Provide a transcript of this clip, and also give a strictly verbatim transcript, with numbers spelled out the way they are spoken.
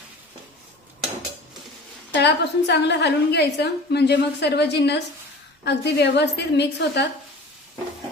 तळापासून चांगलं हलवून घ्यायचं, म्हणजे मग सर्व जिन्नस अगदी व्यवस्थित मिक्स होतात.